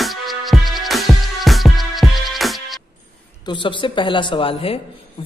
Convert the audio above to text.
तो सबसे पहला सवाल है,